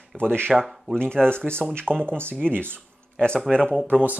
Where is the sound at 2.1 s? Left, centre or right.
Right.